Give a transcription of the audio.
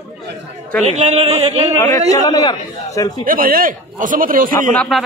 चलिए, एक लाइन में, एक लाइन में। अरे चलो ना यार, सेल्फी। ए भाई, ए, ऐसे मत रहो, अपना अपना।